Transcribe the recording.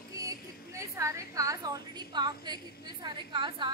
कि ये कितने सारे cars already park है, कितने सारे कार्स आ।